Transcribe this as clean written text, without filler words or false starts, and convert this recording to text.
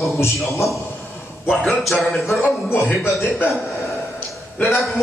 Gusti Allah. Padahal jarane Fir'aun wah hebat-hebat. Lah Nabi.